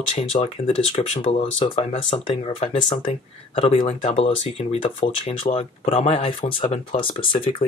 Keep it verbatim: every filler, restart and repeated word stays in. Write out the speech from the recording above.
Changelog in the description below, so if I mess something or if I miss something, that'll be linked down below so you can read the full changelog. But on my iPhone seven Plus specifically,